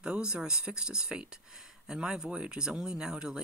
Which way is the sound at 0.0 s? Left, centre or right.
Centre.